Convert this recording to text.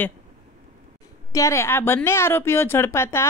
ત્યારે આ બંને આરોપીઓ ઝડપાતા.